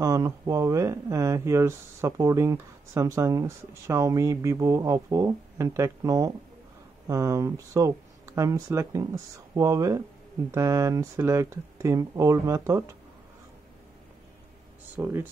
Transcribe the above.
On Huawei. Here's supporting Samsung, Xiaomi, Vivo, Oppo and Tecno. So I'm selecting Huawei, then select theme old method. So it's